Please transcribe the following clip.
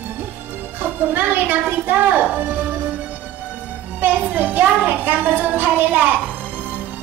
ขอบคุณมากเลยนะปีเตอร์ เป็นสุดยอดแห่งการผจญภัยเลยแหละ